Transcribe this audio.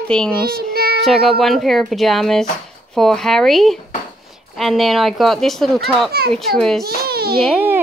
Things. So I got one pair of pajamas for Harry, and then I got this little top, which was, yeah.